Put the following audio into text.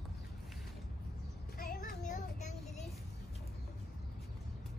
अरे मम्मी.